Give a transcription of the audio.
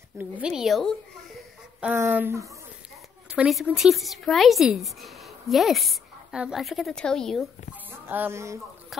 New video. 2017 surprises. Yes. I forgot to tell you.